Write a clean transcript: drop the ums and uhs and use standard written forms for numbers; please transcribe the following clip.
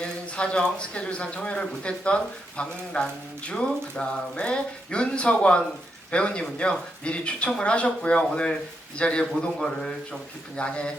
사정 스케줄상 참여를 못했던 박란주, 그 다음에 윤석원 배우님은요 미리 추첨을 하셨고요. 오늘 이 자리에 못 온 거를 좀 깊은 양해.